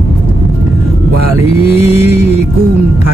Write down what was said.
วาลีกุ้ง